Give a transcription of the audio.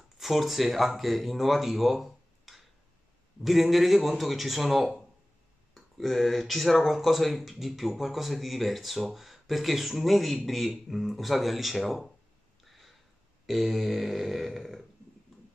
Forse anche innovativo, vi renderete conto che ci sarà qualcosa di più, qualcosa di diverso, perché nei libri usati al liceo,